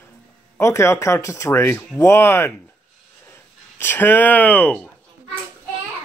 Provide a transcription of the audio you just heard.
Okay, I'll count to 3. 1, 2.